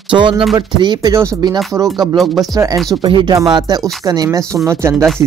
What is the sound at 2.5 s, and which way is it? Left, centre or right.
Speech, right.